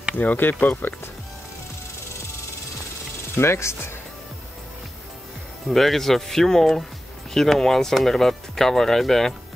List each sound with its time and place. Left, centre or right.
0.2 s speech: left
3.3 s speech: left
5.7 s speech: centre